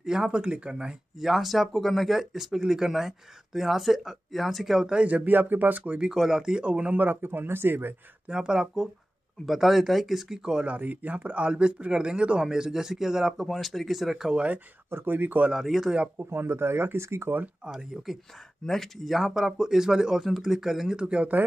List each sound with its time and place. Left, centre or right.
0.0 s speech: centre
1.2 s speech: centre
5.0 s speech: right
5.9 s speech: centre; by 7.9 s right
8.3 s speech: centre
9.5 s speech: centre
10.6 s speech: right; by 14.3 s centre
14.3 s speech: right
14.9 s speech: right
15.5 s speech: centre
16.2 s speech: right
17.6 s speech: centre
18.7 s speech: centre